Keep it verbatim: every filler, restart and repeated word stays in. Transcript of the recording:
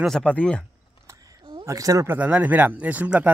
Zapatilla. Aquí están los platanales, mira, es un platanal.